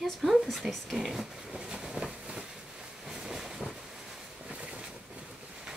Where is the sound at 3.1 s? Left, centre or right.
Centre.